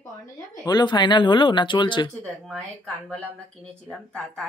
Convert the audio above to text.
হলো ফাইনাল হলো না চলছে? দেখ, মায়ের কানবালা আমরা কিনেছিলাম, তার।